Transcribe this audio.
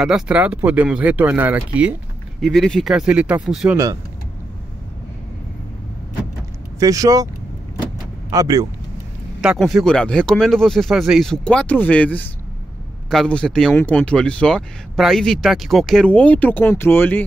Cadastrado, podemos retornar aqui e verificar se ele está funcionando. Fechou? Abriu. Está configurado. Recomendo você fazer isso 4 vezes, caso você tenha um controle só, para evitar que qualquer outro controle